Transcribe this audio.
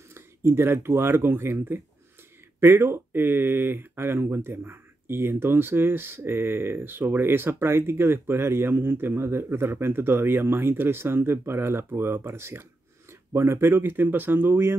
Interactuar con gente, pero hagan un buen tema. Y entonces, sobre esa práctica después haríamos un tema de repente todavía más interesante para la prueba parcial. Bueno, espero que estén pasando bien.